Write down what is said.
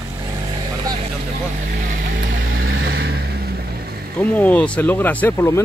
Malversación de fondos. ¿Cómo se logra hacer? Por lo menos.